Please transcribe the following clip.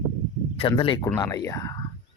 చెందలేకున్నానయ్యా.